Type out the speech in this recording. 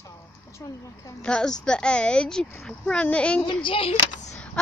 Which one did I come? That's the edge running. James.